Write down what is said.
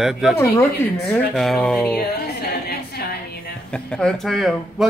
I'm a rookie, man. Oh. Video, so next time, you know. I tell you, well.